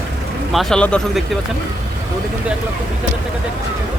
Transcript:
মাশাআল্লাহ দর্শক দেখতে পাচ্ছেন, উনি কিন্তু 1,20,000 টাকা দিয়ে কিনেছিল।